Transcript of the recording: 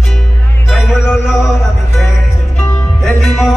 Traigo el olor a mi gente, el limón.